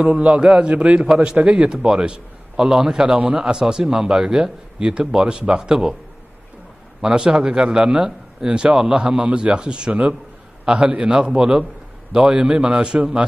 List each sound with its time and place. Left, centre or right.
0.0 s a man's voice: right
7.0 s a man's voice: centre
10.6 s a sound: centre
10.9 s a man's voice: centre